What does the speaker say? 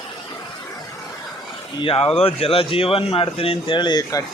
ಯಾವುದೋ ಜಲ ಜೀವನ್ ಮಾಡ್ತೀನಿ ಅಂತೇಳಿ.